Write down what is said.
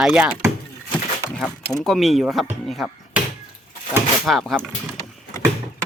ายาก นะครับ ผมก็มีอยู่นะครับนี่ครับ ตามสภาพครับ